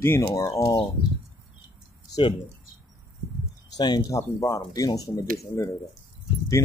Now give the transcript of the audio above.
Dino are all siblings. Same top and bottom. Dino's from a different litter though. Dino.